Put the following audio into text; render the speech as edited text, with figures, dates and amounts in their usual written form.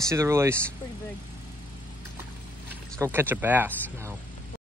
See the release. Pretty big. Let's go catch a bass now.